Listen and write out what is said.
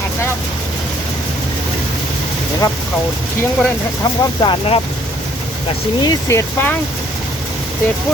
นะครับ นี่ครับ เขาเคียงบ่ได้ทำความสะอาดนะครับ ก็สิมีเศษฟาง เศษฝุ่น